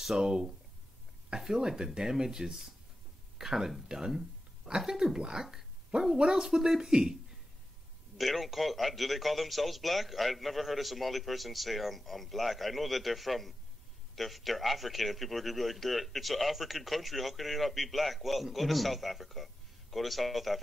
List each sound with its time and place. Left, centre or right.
0.0 s speech: centre
8.2 s speech: centre